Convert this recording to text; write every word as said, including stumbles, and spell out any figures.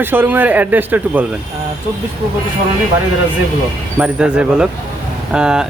শোরুমের অ্যাড্রেসটা একটু বলবেন। চব্বিশ প্রগতি সরণি, বারিধারা জে ব্লক। বাড়িতে যে বলক। আহ,